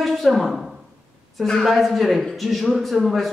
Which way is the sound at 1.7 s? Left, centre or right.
Centre.